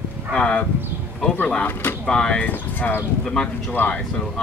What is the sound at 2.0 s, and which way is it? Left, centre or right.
Speech, centre.